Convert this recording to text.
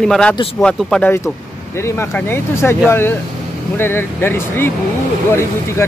500 waktu pada itu. Jadi makanya itu saya jual mulai dari 1.000, 2.000, 3.000.